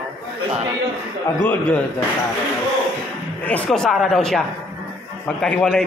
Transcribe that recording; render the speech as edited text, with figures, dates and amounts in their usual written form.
Sara. Ah, good, good. Sara. Isko Sara daw siya. Magkahiwalay.